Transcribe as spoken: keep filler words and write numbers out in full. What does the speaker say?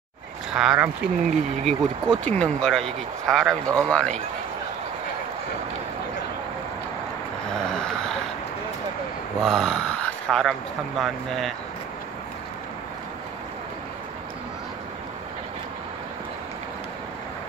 사람 찍는 게 이게 꽃 찍는 거라 이게 사람이 너무 많네. 아, 와, 사람 참 많네.